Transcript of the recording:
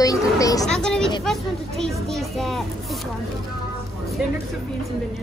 Going to taste. I'm gonna be the first one to taste this one. Det är också finns.